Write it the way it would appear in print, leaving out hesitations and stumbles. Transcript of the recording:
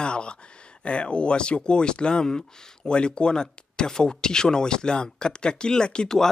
Wasiokuwa Waislamu walikuwa na tofautishwa na Waislamu katika kila kitu.